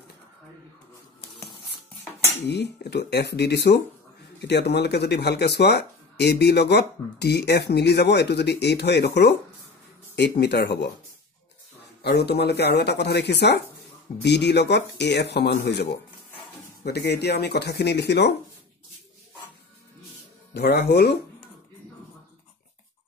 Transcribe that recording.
ই, এইটো এফ দি দিছো। এতিয়া তোমালোকে যদি ভালকে চোৱা, AB লগত DF মিলি যাব। এইটো যদি 8 হয়, এইডোখৰো 8 মিটাৰ হ'ব। আৰু তোমালোকে আৰু এটা কথা দেখিছা, BD লগত AF সমান হৈ যাব। গতিকে এতিয়া আমি কথাখিনি লিখি লওঁ। ধৰা হ'ল।